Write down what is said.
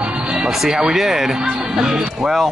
Let's see how we did. Well,